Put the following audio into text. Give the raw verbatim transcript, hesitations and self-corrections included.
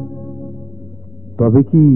তবে কি?